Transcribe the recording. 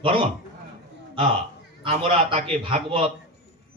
বর্মন। আমরা তাকে ভাগবত।